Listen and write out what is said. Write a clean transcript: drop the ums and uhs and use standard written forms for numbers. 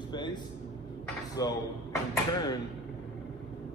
Face. So in turn,